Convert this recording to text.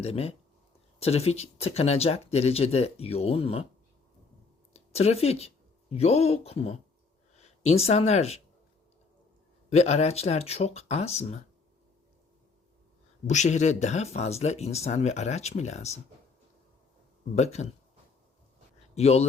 Mi? Trafik tıkanacak derecede yoğun mu? Trafik yok mu? İnsanlar ve araçlar çok az mı? Bu şehre daha fazla insan ve araç mı lazım? Bakın. Yollar.